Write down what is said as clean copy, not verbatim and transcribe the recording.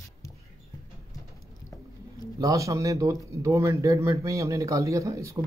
Last हमने दो minute 1.5 minute में ही हमने निकाल लिया था। इसको।